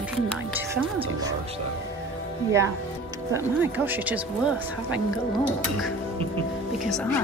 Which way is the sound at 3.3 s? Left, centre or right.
Centre.